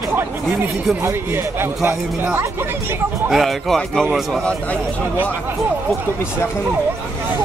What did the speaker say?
Even if you couldn't hear me, you can't hear me now. Yeah, I can't. No worries. You know what? I fucked up my second.